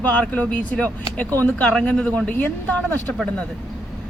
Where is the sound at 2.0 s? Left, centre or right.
Centre.